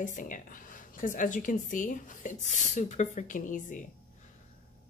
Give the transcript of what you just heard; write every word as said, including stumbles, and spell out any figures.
Slicing it, because as you can see, it's super freaking easy.